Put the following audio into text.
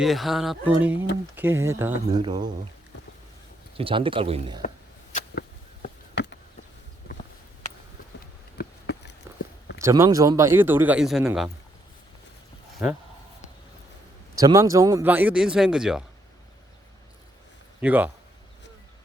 하나뿐인 계단으로. 지금 잔디 깔고 있네. 전망 좋은 방 이것도 우리가 인수했는가? 예? 전망 좋은 방 이것도 인수한 거죠? 이거.